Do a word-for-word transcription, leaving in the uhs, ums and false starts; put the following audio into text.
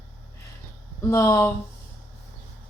No.